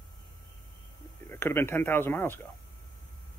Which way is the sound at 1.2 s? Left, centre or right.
Centre.